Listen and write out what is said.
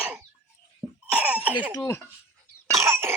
আসলে একটু।